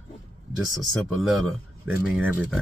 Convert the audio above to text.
Just a simple letter that mean everything.